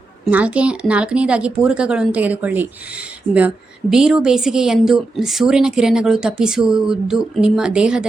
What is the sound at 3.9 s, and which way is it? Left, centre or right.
A woman's voice, centre.